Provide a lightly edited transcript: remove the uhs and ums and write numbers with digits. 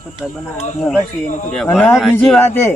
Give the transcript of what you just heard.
અને આ બીજી વાત એ.